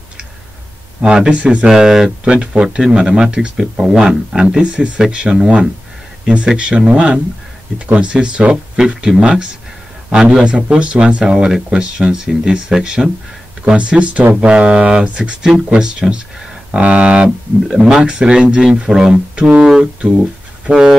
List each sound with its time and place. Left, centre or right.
1.0 s speech: centre
1.7 s speech: centre
2.3 s speech: right
10.0 s a man's voice: right